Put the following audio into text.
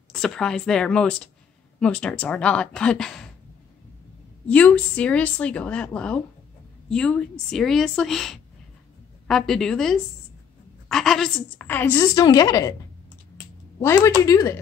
Surprise there, most nerds are not, but you seriously go that low? You seriously have to do this? I just don't get it. Why would you do this?